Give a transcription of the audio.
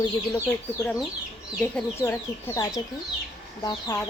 মুরগিগুলোকে একটু করে আমি দেখে নিচ্ছি ওরা ঠিকঠাক আছে কি বা খাওয়া।